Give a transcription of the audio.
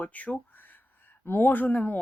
Хочу, можу, не можу.